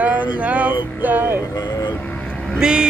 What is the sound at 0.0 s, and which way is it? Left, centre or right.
Music, right.